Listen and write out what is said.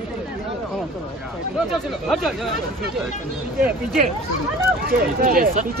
पीछे पीछे।